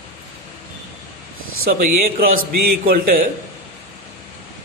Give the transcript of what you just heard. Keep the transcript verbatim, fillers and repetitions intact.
So அப்போ A cross B equal to.